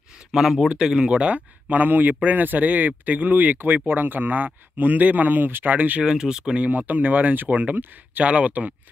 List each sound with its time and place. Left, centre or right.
0.3 s speech: centre; by 6.0 s right
6.0 s speech: centre